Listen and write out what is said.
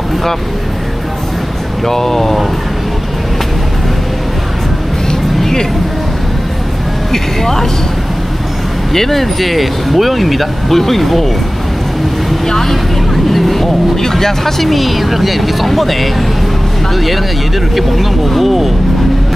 그러니까 야, 이게 와, 씨. 얘는 이제 모형입니다. 모형이고 양이 꽤 많네. 이게 그냥 사시미를 그냥 이렇게 썬 거네. 그래서 얘는 그냥 얘들을 이렇게 먹는 거고.